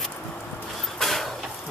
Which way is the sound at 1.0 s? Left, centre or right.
Centre.